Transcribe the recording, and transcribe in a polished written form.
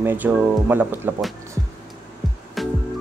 Medyo malapot-lapot.